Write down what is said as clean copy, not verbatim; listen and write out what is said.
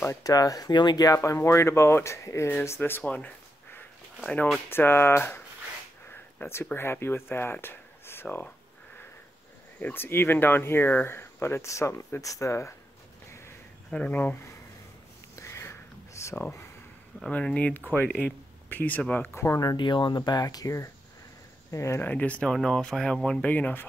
But the only gap I'm worried about is this one. I don't, not super happy with that. So it's even down here, but it's something, it's the, I don't know. So I'm going to need quite a piece of a corner deal on the back here, and I just don't know if I have one big enough.